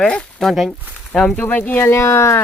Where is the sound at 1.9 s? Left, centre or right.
Left.